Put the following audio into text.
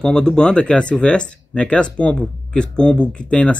Pomba do Banda, que é a silvestre, né? Que é as pombos, que tem na